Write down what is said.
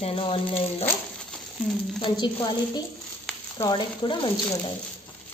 ఆన్లైన్లో మంచి quality product కూడా మంచిగా ఉంటుంది.